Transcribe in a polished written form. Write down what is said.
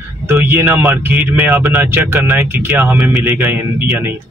तो ये ना मार्केट में अब ना चेक करना है कि क्या हमें मिलेगा या नहीं।